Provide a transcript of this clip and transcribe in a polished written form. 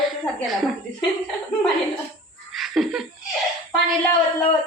हात गेला भाकरी. पाणी लावत लावत.